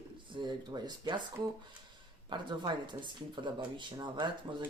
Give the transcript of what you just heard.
Z, jak to z piasku. Bardzo fajny ten skin, podoba mi się nawet. Może